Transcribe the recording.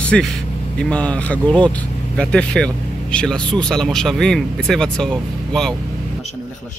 נוסיף עם החגורות והתפר של הסוס על המושבים בצבע צהוב. וואו. מה שאני הולך.